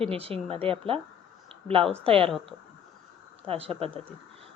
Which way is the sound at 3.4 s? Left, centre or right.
Right.